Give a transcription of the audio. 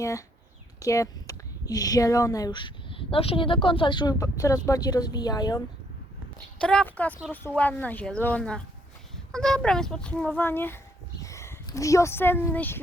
Takie zielone już. No jeszcze nie do końca, ale się już coraz bardziej rozwijają. Trawka jest po prostu ładna, zielona. No dobra, więc podsumowanie. Wiosenny.